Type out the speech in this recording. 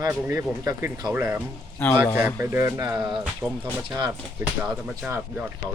พรุ่งนี้ผมจะขึ้นเขาแหลม เอาเหรอ พาแขกไปเดินชมธรรมชาติ ศึกษาธรรมชาติยอดเขา